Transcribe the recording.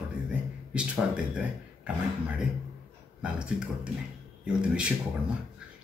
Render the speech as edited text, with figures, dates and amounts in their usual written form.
ಕೊಟ್ಟಿದ್ದೀನಿ. ಇಷ್ಟವಾಗದೇ ಇದ್ದರೆ ಕಮೆಂಟ್ ಮಾಡಿ, ನಾನು ತಿದ್ದುಕೊಡ್ತೀನಿ. ಇವತ್ತಿನ ವಿಷಯಕ್ಕೆ ಹೋಗೋಣ.